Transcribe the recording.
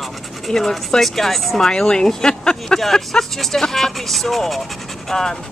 He looks like he's smiling. He does. He's just a happy soul.